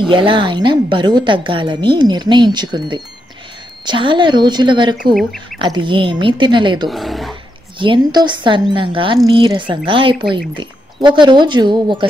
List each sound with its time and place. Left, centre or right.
0.1 s a woman's voice: right
5.1 s speech: centre
5.6 s a woman's voice: right
6.9 s speech: centre
7.8 s a woman's voice: centre